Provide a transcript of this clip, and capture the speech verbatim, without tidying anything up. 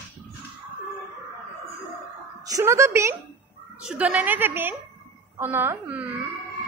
Şuna da bin. Şu dönene de bin. Ona. Hmm.